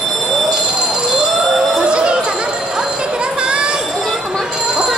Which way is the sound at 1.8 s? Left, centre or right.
Right.